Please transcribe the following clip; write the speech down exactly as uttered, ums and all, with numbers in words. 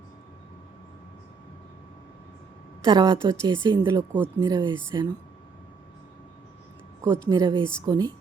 తర్వాత వచ్చేసి ఇందులో కొత్తిమీర వేసాను. కొత్తిమీర వేసుకొని.